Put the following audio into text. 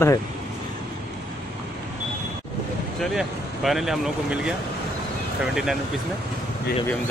है। चलिए फाइनली हम लोगों को मिल गया 79 रुपीज़ में। ये अभी हम।